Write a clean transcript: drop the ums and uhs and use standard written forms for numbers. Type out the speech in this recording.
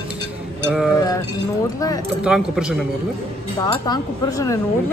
Nudle. Tanko pržene nudle. Da, tanko pržene nudle.